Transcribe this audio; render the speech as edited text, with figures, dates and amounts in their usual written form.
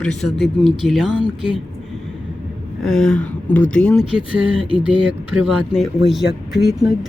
Присадибні ділянки, будинки, це іде як приватний, ой, як квітнуть.